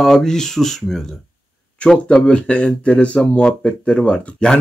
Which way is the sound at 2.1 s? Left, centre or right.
Left.